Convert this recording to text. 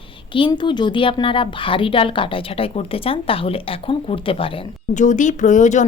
কিন্তু যদি আপনারা ভারী ডাল কাটাই ছাঁটাই করতে চান তাহলে এখন করতে পারেন। যদি প্রয়োজন।